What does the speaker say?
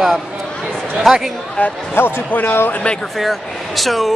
Hacking at Health 2.0 and Maker Faire. So